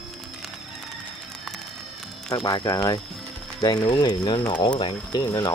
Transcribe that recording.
Thất bại các bạn ơi. Đang nướng thì nó nổ các bạn, trứng nó nổ.